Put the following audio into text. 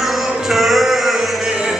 Turning.